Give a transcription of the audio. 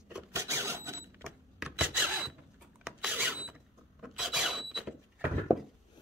(no speech)